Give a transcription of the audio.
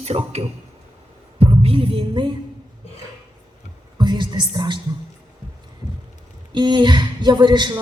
Років про біль війни, повірте, страшно. І я вирішила.